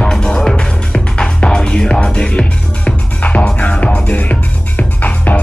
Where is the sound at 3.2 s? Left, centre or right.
Left.